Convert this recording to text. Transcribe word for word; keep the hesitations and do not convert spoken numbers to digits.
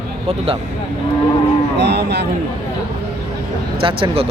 কত দাম দাম এখন চাচ্ছেন কত?